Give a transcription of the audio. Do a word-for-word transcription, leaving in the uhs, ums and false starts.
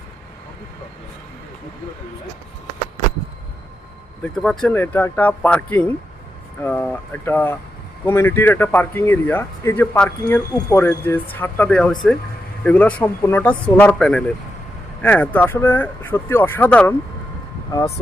দেখতে পাচ্ছেন এটা একটা পার্কিং, একটা কমিউনিটির একটা পার্কিং এরিয়া। এই যে পার্কিংয়ের উপরে যে ছাদটা দেওয়া হয়েছে, এগুলো সম্পূর্ণটা সোলার প্যানেলের। হ্যাঁ, তো আসলে সত্যি অসাধারণ।